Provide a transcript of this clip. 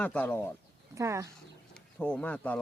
ตลอด ค่ะ โทรมาตลอด